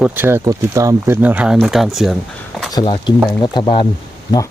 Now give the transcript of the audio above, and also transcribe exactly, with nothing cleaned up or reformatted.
กดแชร์กดติดตามเป็นแนวทางในการเสี่ยงสลากกินแบ่งรัฐบาลเนาะ